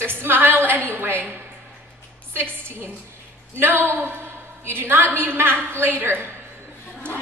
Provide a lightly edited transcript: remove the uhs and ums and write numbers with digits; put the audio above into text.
Smile anyway. 16. No, you do not need math later.